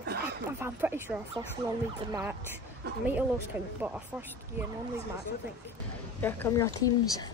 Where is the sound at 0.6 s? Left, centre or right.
Centre.